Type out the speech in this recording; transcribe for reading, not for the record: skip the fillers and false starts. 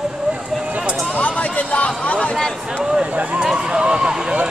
Già di nuovo tirato la caviglia.